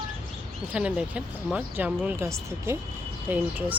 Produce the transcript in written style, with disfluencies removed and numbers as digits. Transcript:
এখানে দেখেন আমার জামরুল গাছ থেকে একটা ইন্টারেস্ট।